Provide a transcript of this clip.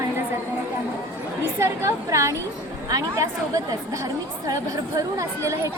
मानलं जातं ना, त्यामुळे निसर्ग, प्राणी आणि त्यासोबतच धार्मिक स्थळ भरभरून असलेलं हे.